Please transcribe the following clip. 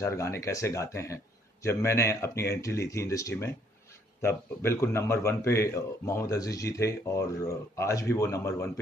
गाने कैसे गाते हैं। जब मैंने अपनी एंट्री ली थी इंडस्ट्री में, तब बिल्कुल नंबर 1 पे मोहम्मद अजीज़ जी थे और आज भी वो नंबर 1 पे।